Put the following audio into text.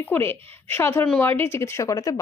করে সাধারণ ওয়ার্ডে চিকিৎসা করাতে।